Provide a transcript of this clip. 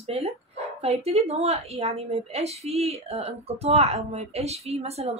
لك، فيبتدي ان هو يعني ما يبقاش فيه انقطاع، أو ما يبقاش فيه مثلا.